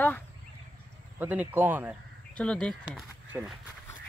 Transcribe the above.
पता नहीं कौन है। चलो देखते हैं। चलो।